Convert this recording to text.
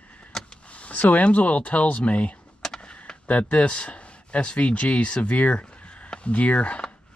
So AMSOIL tells me that this SVG Severe Gear